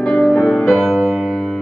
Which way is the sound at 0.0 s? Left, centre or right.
Centre.